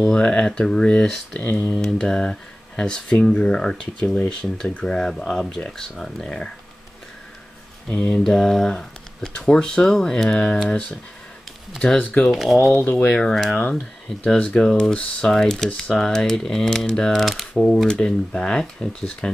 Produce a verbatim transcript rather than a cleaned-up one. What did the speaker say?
At the wrist and uh, has finger articulation to grab objects on there. And uh, the torso is, does go all the way around. It does go side to side and uh, forward and back, which is kind